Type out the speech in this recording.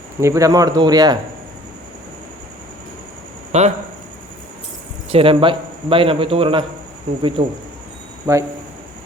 நீ போய்ட்டு அம்மாவோட தூங்குறியா? ஆ சரி, பாய் பாய். நான் போய் தூங்குறேண்ணா, நீ போய் தூங்கு. பாய்.